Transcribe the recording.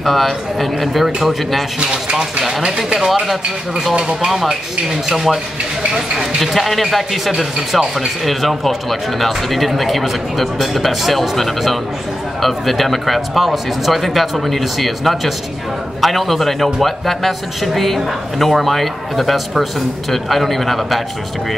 And very cogent national response to that. And I think that a lot of that's the result of Obama seeming somewhat, and in fact he said this himself in his own post-election analysis, that he didn't think he was the best salesman of the Democrats' policies. And so I think that's what we need to see is not just, I don't know that I know what that message should be, nor am I the best person to, I don't even have a bachelor's degree.